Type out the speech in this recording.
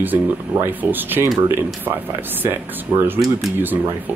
Using rifles chambered in 5.56, whereas we would be using rifles